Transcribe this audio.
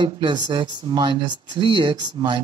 Plus x minus 3x minus.